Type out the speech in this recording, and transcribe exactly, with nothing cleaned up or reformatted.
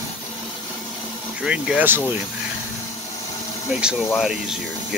Drain gasoline. Makes it a lot easier to get.